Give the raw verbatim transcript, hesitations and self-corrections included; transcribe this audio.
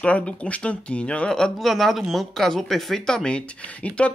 Do Constantine. A do Leonardo Manco casou perfeitamente. Então.